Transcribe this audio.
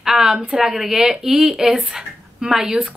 Se la agregué y es mayúscula.